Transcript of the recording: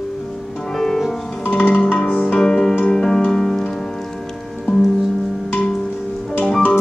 (no speech)